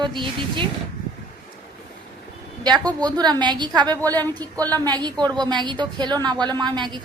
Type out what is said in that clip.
দিয়ে দিচ্ছি। দেখো বন্ধুরা, ম্যাগি খাবে বলে আমি ঠিক করলাম ম্যাগি করব, ম্যাগি তো খেলো না, বলে মা ম্যাগি।